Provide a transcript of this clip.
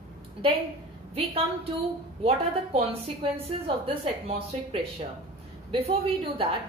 Then we come to what are the consequences of this atmospheric pressure. Before we do that,